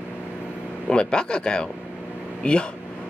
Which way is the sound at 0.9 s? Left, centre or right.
Centre.